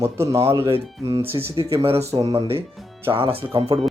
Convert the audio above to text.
మొత్తం 4-5 CCTV cameras ఉందండి. చాలా అసలు కంఫర్టబుల్.